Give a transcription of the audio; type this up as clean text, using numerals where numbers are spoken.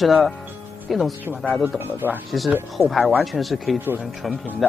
是呢，电动四驱嘛，大家都懂的，对吧？其实后排完全是可以做成纯平的。